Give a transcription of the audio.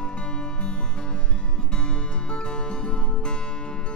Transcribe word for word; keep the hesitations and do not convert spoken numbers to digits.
(no speech)